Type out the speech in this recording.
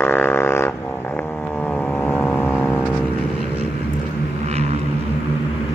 (no speech)